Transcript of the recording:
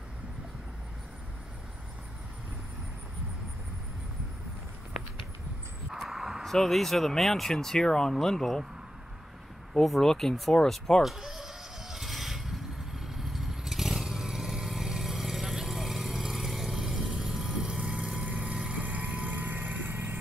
So these are the mansions here on Lindell, overlooking Forest Park.